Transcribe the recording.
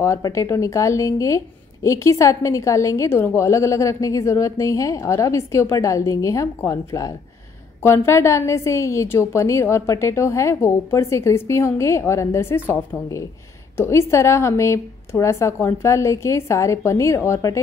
और पटेटो निकाल लेंगे, एक ही साथ में निकाल लेंगे, दोनों को अलग अलग रखने की ज़रूरत नहीं है। और अब इसके ऊपर डाल देंगे हम कॉर्नफ्लावर। कॉर्नफ्लावर डालने से ये जो पनीर और पटेटो है वो ऊपर से क्रिस्पी होंगे और अंदर से सॉफ्ट होंगे। तो इस तरह हमें थोड़ा सा कॉर्नफ्लावर लेके सारे पनीर और